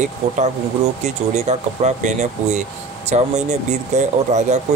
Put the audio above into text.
एक पोटा घुंघरू के जोड़े का कपड़ा पहने हुए। 6 महीने बीत गए और राजा को।